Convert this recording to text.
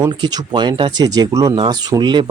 এমন কিছু পয়েন্ট আছে যেগুলো না শুনলে।